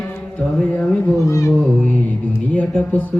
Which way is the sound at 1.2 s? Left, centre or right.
Left.